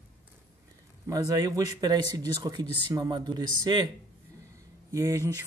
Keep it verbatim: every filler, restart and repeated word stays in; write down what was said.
Mas aí eu vou esperar esse disco aqui de cima amadurecer. E aí a gente